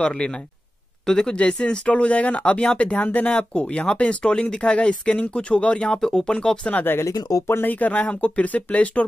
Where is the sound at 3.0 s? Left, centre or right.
Left.